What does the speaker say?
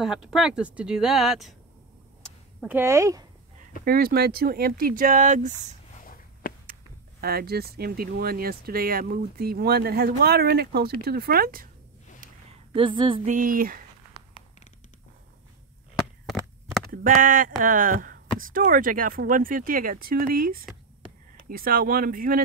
I have to practice to do that. Okay, here's my two empty jugs. I just emptied one yesterday. I moved the one that has water in it closer to the front. This is the storage I got for $1.50. I got two of these. You saw one a few minutes.